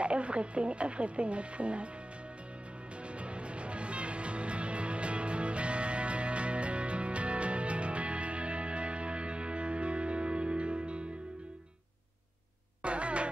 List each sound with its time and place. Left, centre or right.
0.0 s speech: right
3.2 s music: right
12.8 s music: right